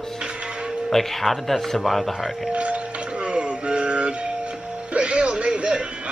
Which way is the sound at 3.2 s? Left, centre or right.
Right.